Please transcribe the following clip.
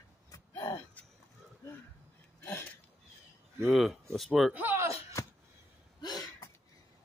Good. Let's work.